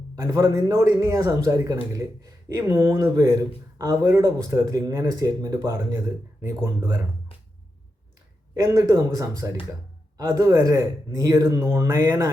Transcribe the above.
അൻഫർ, നിന്നോട് ഇനി ഞാൻ സംസാരിക്കണമെങ്കിൽ ഈ 3 പേരും അവരുടെ പുസ്തകത്തിൽ ഇങ്ങനെ സ്റ്റേറ്റ്മെൻറ്റ് പറഞ്ഞത് നീ കൊണ്ടുവരണം, എന്നിട്ട് നമുക്ക് സംസാരിക്കാം. അതുവരെ നീ ഒരു നുണയനാ.